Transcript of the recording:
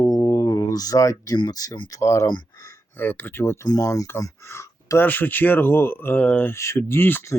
Заднім цим фарам, противотуманкам. В першу чергу, що дійсно.